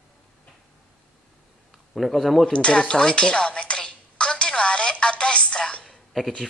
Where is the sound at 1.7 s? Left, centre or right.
Centre.